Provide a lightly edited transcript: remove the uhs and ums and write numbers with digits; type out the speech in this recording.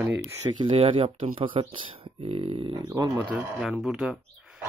Hani şu şekilde yer yaptım fakat olmadı. Yani burada.